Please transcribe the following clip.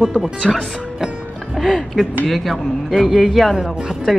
그것도 못 찍었어요. 그치? 이 얘기하고 먹는다. 얘기하느라고 갑자기.